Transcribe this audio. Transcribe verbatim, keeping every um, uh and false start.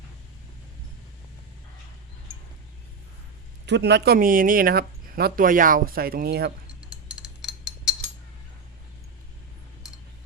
ชุดน็อตก็มีนี่นะครับน็อตตัวยาวใส่ตรงนี้ครับ